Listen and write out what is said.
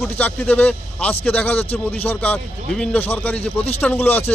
কোটি চাকরি দেবে। আজকে দেখা যাচ্ছে মোদী সরকার বিভিন্ন সরকারি যে প্রতিষ্ঠানগুলো আছে।